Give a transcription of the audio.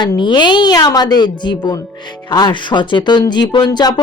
নিয়েই আমাদের জীবন। আর সচেতন জীবনযাপন।